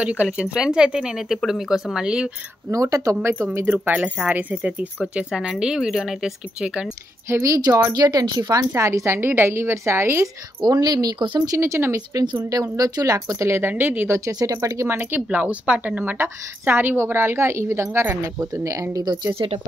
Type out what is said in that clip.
Collection friends, అయితే నేనైతే ఇప్పుడు మీకోసం మళ్ళీ 199 రూపాయల శారీస్ అయితే తీసుకొచ్చేసానండి. వీడియోనైతే స్కిప్ చేయకండి. Heavy georgette and chiffon saris అండి, daily wear saris only మీకోసం. చిన్న చిన్న మిస్ప్రింట్స్ ఉంటే ఉండొచ్చు, లేకపోతే లేదండి. ఇది వచ్చేసేటప్పటికి మనకి బ్లౌజ్ పార్ట్ అన్నమాట. శారీ ఓవరాల్గా ఈ విధంగా రన్ అయిపోతుంది. అండ్ ఇది వచ్చేసేటప్పటికి.